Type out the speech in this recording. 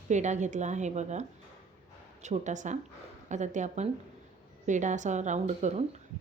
पेढा घेतला आहे बघा छोटासा. आता ते आपण पेढा असा राऊंड करून.